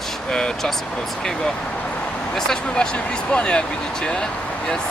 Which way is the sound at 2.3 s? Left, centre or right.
Centre.